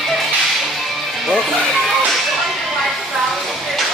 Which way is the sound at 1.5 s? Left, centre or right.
Centre.